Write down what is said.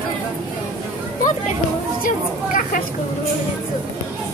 Фоткай, сейчас какашку на улицу.